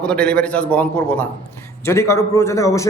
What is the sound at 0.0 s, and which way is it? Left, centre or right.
A man's voice, centre.